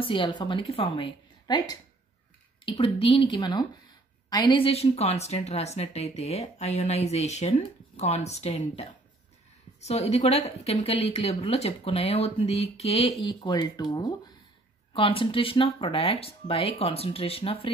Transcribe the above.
C alpha మనకి form అయ్యాయి, right? ఇప్పుడు దీనికి మనం ionisation constant రాసినట్టయితే, ionisation constant, so ఇది కూడా కెమికల్ ఈక్విలిబ్రియంలో చెప్పుకున్నాం. ఏమవుతుంది? K equal to concentration of products by concentration of.